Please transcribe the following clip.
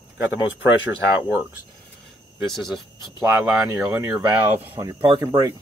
Got the most pressure is how it works. This is a supply line, your linear valve on your parking brake.